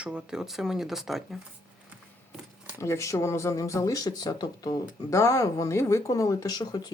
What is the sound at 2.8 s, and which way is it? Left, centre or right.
Speech, left.